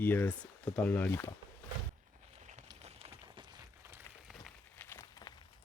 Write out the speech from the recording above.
Jest totalna lipa.